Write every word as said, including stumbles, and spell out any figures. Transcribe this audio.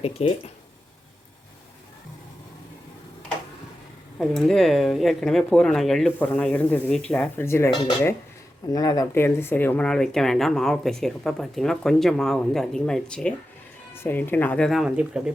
அது வந்து ஏற்கனவே பூரணம், எள்ளு பூரணம் இருந்தது வீட்டில், ஃப்ரிட்ஜில் இருந்தது. அதனால் அதை அப்படியே வந்து சரி ரொம்ப நாள் வைக்க வேண்டாம். மாவு பிசைகிறப்ப பார்த்திங்கன்னா கொஞ்சம் மாவு வந்து அதிகமாகிடுச்சு. சரின்ட்டு நான் அதை தான் வந்து இப்படி அப்படியே.